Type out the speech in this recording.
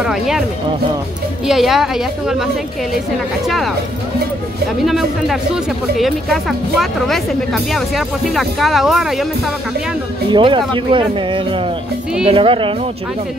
Para bañarme. Ajá. Y allá está un almacén que le dicen La Cachada. A mí no me gusta andar sucia porque yo en mi casa 4 veces me cambiaba. Si era posible, a cada hora yo me estaba cambiando. Y hoy aquí duerme, sí, donde le agarra la noche. Digamos.